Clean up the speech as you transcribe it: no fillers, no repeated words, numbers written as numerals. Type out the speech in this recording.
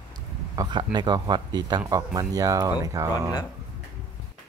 ဢေႃႈၶႃႈ ၼႆႉၵေႃႈ ႁွတ်ႈတီႈတၢင်းဢွၵ်ႇမၼ်းယဝ်ႉၼႆၶႃႈ။